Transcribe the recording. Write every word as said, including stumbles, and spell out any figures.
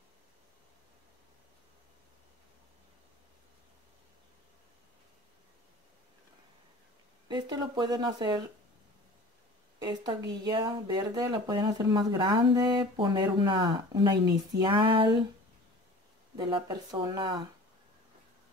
Este lo pueden hacer, esta guía verde la pueden hacer más grande, poner una, una inicial de la persona.